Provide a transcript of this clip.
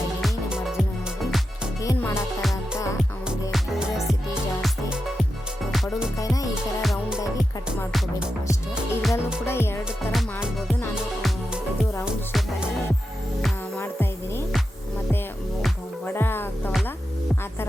ಇದ್ದೀನಿ. ನಮ್ಮ ಅರ್ಜುನ ನೋಡಿ ಏನು ಮಾಡತ್ತಾರ ಅಂತ ಅವನಿಗೆ ಕ್ಯೂರಿಯಾಸಿಟಿ ಜಾಸ್ತಿ. ಪಡವಲಕಾಯಿನ ಈ ಥರ ರೌಂಡಾಗಿ ಕಟ್ ಮಾಡ್ಕೋಬೇಕು ಫಸ್ಟು. ಇದರಲ್ಲೂ ಕೂಡ ಎರಡು ಥರ ಮಾಡ್ಬೋದು. ನಾನು ಇದು ರೌಂಡ್ ಶೇಪಲ್ಲಿ ಮಾಡ್ತಾಯಿದ್ದೀನಿ. ಮತ್ತು ವಡ ಆಗ್ತಾವಲ್ಲ, ಆ ಥರ.